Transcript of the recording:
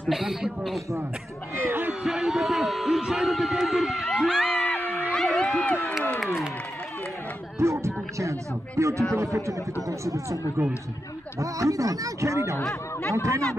The goalkeeper of outside of the, inside of the goal. Beautiful chance, beautiful opportunity to concede some more goals, but could not carry it out. Now 10 number.